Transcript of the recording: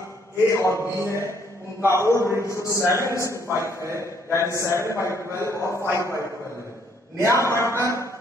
ए और बी है, उनका ओल्ड रेशियो 7:5 है, यानी 7/12 और 5/12 है। नया पार्टनर।